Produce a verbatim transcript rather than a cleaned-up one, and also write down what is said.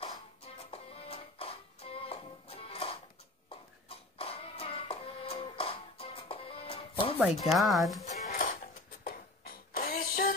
Oh my god.